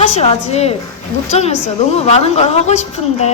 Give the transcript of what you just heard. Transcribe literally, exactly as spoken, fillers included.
사실 아직 못 정했어요. 너무 많은 걸 하고 싶은데.